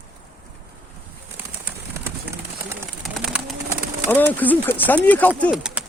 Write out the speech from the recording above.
Ana kızım sen niye kalktın?